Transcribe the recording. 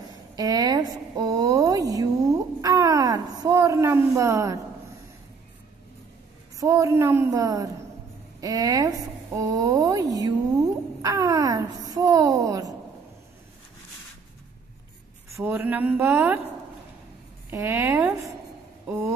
FOUR, four number, four number, FOUR, four, four number, F O.